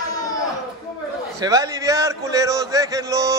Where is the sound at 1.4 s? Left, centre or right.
Centre.